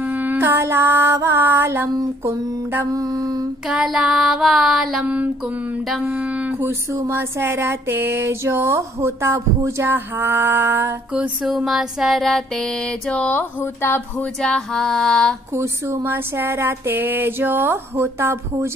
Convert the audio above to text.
కలావాలం కుండం. కలావాలం కుండం. కుసుమశరతేజోహుతభుజః. కుసుమశరతేజోహుతభుజః. కుసుమశరతేజోహుతభుజః.